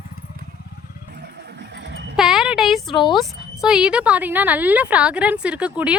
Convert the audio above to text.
Paradise rose. So இது பார்த்தீங்கன்னா நல்ல ஃப்ராக்ரன்ஸ் இருக்கக்கூடிய